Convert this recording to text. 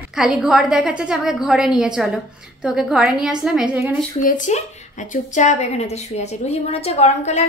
খালি ঘর দেখাচ্ছে যে আমাকে ঘরে নিয়ে চলো। তো ওকে ঘরে নিয়ে আসলাম, এসে এখানে শুয়েছি আর চুপচাপ এখানে তো শুয়ে আছে। রুহি মনে হচ্ছে গরমকালে আর